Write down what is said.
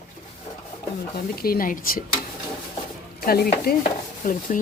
நம்மளுக்கு வந்து க்ளீன் ஆகிடுச்சு. கழுவிட்டு உங்களுக்கு ஃபுல்லாக.